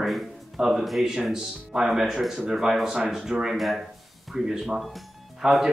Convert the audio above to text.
Of the patient's biometrics of their vital signs during that previous month. How